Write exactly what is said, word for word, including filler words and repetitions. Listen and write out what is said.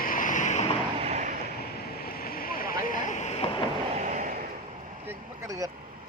หลายนะ เก่งมากระเดือด